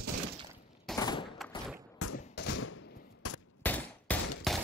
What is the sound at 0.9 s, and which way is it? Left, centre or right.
Fusillade, centre.